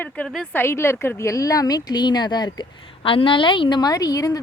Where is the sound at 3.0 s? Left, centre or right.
Left.